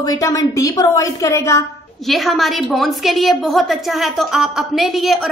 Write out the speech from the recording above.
Vitamin D provide करेगा। ये हमारी बोन्स के लिए बहुत अच्छा है, तो आप अपने लिए और